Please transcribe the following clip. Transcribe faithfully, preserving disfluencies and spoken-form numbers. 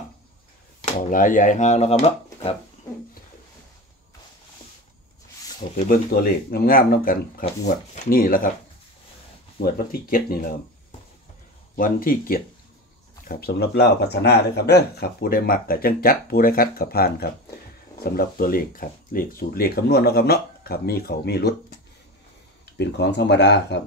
เอาหลายใหญ่ห้างเนาะครับเนาะครับ เอาไปเบิ่งตัวเลขงามๆนำกันครับงวดนี่แหละครับ งวดวันที่เจ็ดนี่แหละครับ วันที่เจ็ด ครับสำหรับลาวพัฒนาเลยครับเด้อครับผู้ใดมักก็จังจัดผู้ใดคัดก็ผ่านครับ สำหรับตัวเลขครับเลขสูตรเลขคำนวณเนาะครับเนาะครับมีเขามีหลุด เป็นของธรรมดาครับ